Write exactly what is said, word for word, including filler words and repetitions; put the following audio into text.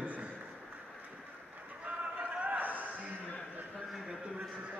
Синим татами готовится.